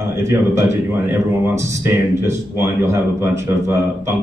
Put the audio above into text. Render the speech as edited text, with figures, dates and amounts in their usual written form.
If you have a budget, everyone wants to stay in just one, you'll have a bunch of bunk.